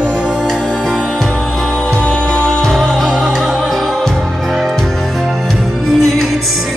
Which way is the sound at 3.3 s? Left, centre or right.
Centre.